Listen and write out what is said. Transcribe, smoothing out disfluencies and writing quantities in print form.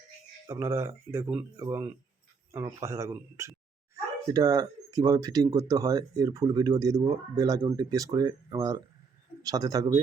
আপনারা দেখুন এবং আমার পাশে থাকুন। এটা কীভাবে ফিটিং করতে হয় এর ফুল ভিডিও দিয়ে দেবো। বেল আইকনটি প্রেস করে আমার সাথে থাকবে।